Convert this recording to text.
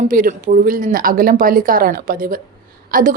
പേരും പുഴുവിൽ നിന്ന് അകലം പാലിക്കാറാണ് പതിവ്.